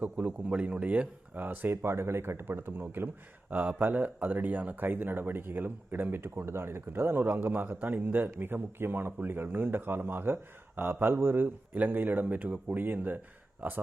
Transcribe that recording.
குழு கும்பலினுடைய செயற்பாடுகளை கட்டுப்படுத்தும் நோக்கிலும் பல அதிரடியான கைது நடவடிக்கைகளும் இடம்பெற்றுக் கொண்டுதான் இருக்கின்றது. அதன் ஒரு அங்கமாகத்தான் இந்த மிக முக்கியமான புள்ளிகள் நீண்ட காலமாக பல்வேறு இலங்கையில் இடம்பெற்றிருக்கக்கூடிய இந்த